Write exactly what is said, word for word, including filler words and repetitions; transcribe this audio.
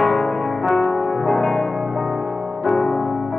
(no speech)